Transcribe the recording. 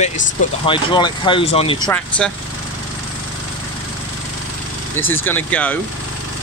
Bit is to put the hydraulic hose on your tractor. This is going to go.